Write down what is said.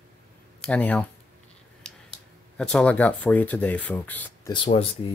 Anyhow, that's all I got for you today, folks. This was the